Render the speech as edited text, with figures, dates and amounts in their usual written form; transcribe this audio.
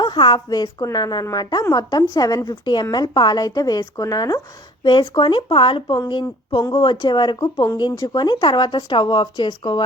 Half వేసుకున్నాను అనమాట. మొత్తం 750 ml పాలు అయితే వేసుకున్నాను. వేసుకొని పాలు పొంగు వచ్చే వరకు పొంగించుకొని తర్వాత స్టవ్ ఆఫ్ చేసుకోవాలి.